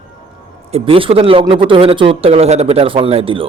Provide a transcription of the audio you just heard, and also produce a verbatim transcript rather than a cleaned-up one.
এই বৃহস্পতির লগ্নপতি হয়ে না চতুর্থ গেল, সেটা বেটার ফল নাই দিল।